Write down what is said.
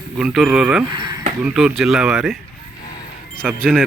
Guntur rural, Guntur జిల్లా వారి sub junior.